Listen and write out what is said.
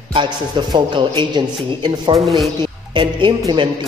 Acts as the focal agency in formulating and implementing.